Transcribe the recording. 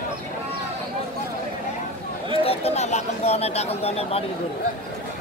না লাকন দেওয়া নাই, টাকন দেওয়া নাই, বাড়ির গরু।